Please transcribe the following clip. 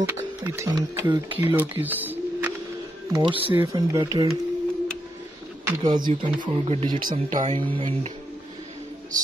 I think keylock is more safe and better because you can forget digit sometime and.